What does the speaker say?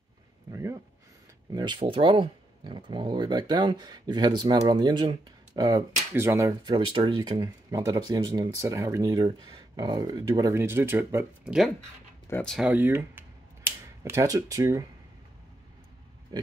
There we go. And there's full throttle. And we'll come all the way back down. If you had this mounted on the engine, these are on there fairly sturdy. You can mount that up to the engine and set it however you need, or do whatever you need to do to it. But again, that's how you attach it to a